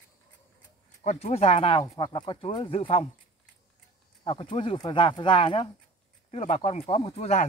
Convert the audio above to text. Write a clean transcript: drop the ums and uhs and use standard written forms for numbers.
Con chúa già nào hoặc là con chúa dự phòng, con chúa dự già nhá, tức là bà con có một chúa già.